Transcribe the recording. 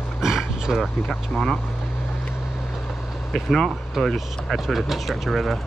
Just whether I can catch them or not. If not, we'll just head to a different stretch of river.